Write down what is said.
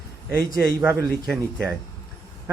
এই যে এইভাবে লিখে নিতে হয়।